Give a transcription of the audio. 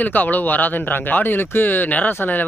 அவ்வளவு வராதுன்றாங்க. ஆடுகளுக்கு நிற சனையில.